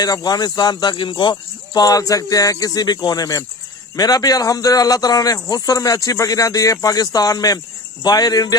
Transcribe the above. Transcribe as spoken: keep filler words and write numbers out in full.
अफगानिस्तान तक इनको पाल सकते हैं किसी भी कोने में। मेरा भी अल्हम्दुलिल्लाह अल्लाह ताला ने हुस्न में अच्छी बकरियां दी है पाकिस्तान में, बाहर इंडिया।